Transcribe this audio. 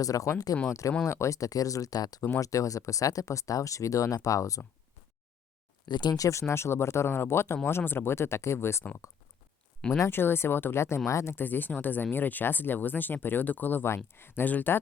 Розрахунки ми отримали ось такий результат. Ви можете його записати, поставивши відео на паузу. Закінчивши нашу лабораторну роботу, можемо зробити такий висновок. Ми навчилися виготовляти маятник та здійснювати заміри часу для визначення періоду коливань. На результат.